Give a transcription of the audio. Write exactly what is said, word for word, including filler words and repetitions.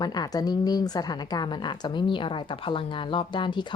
มันอาจจะนิ่ง ๆ สถานการณ์มันอาจจะไม่มีอะไรแต่พลังงานรอบด้านที่เข้า